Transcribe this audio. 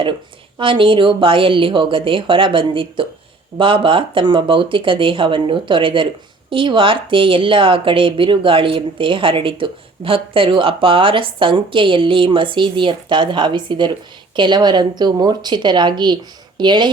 ಆ ನೀರು ಬಾಯಲ್ಲಿ ಹೋಗದೆ ಹೊರಬಂದಿತ್ತು. ಬಾಬಾ ತಮ್ಮ ಭೌತಿಕ ದೇಹವನ್ನು ತೊರೆದರು. ಈ ವಾರ್ತೆ ಎಲ್ಲ ಕಡೆ ಬಿರುಗಾಳಿಯಂತೆ ಹರಡಿತು. ಭಕ್ತರು ಅಪಾರ ಸಂಖ್ಯೆಯಲ್ಲಿ ಮಸೀದಿಯತ್ತ ಧಾವಿಸಿದರು. ಕೆಲವರಂತೂ ಮೂರ್ಛಿತರಾಗಿ ಎಳೆಯ.